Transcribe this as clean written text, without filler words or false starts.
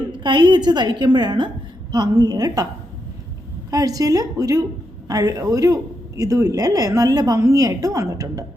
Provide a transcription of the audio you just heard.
കൈ വെച്ച് തയ്ക്കുമ്പോഴാണ് ഭംഗി കേട്ടോ. കാഴ്ചയിൽ ഒരു ഇതുമില്ല അല്ലേ, നല്ല ഭംഗിയായിട്ട് വന്നിട്ടുണ്ട്.